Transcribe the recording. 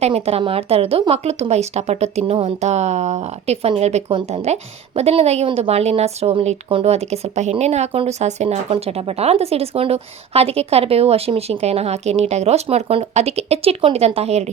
Time ಈ ಥರ ಮಾಡ್ತಾ ಇರೋದು. ಮಕ್ಕಳು ತುಂಬ ಇಷ್ಟಪಟ್ಟು ತಿನ್ನುವಂಥ ಟಿಫನ್ ಹೇಳಬೇಕು ಅಂತಂದರೆ, ಮೊದಲನೇದಾಗಿ ಒಂದು ಬಾಣಲಿನ ಸ್ಟೋವ್ಲಿ ಇಟ್ಕೊಂಡು ಅದಕ್ಕೆ ಸ್ವಲ್ಪ ಎಣ್ಣೆನ ಹಾಕ್ಕೊಂಡು, ಸಾಸಿವೆನ ಹಾಕ್ಕೊಂಡು, ಚಟಪಟ ಅಂತ ಸಿಡಿಸ್ಕೊಂಡು, ಅದಕ್ಕೆ ಕರಿಬೇವು, ಹಸಿಮೆಣ್ಸಿನ್ಕಾಯಿನ ಹಾಕಿ ನೀಟಾಗಿ ರೋಸ್ಟ್ ಮಾಡಿಕೊಂಡು, ಅದಕ್ಕೆ ಹೆಚ್ಚಿಟ್ಕೊಂಡಿದ್ದಂಥ ಎರಡು.